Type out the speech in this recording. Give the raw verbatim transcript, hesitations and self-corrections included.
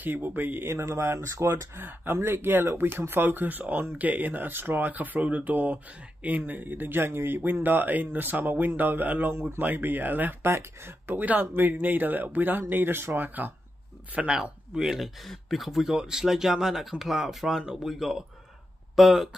Will be in and around the squad. Um, look, yeah, look, we can focus on getting a striker through the door in the January window, in the summer window, along with maybe a left back. But we don't really need a we don't need a striker for now, really, because we got Sledgehammer that can play up front. We got Burke.